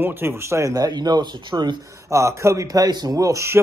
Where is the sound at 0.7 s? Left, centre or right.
Right.